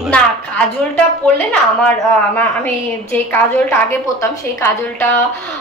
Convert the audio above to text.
না, কাজলটা পরলে না আমার আমি যে কাজলটা আগে পরতাম সেই কাজলটা।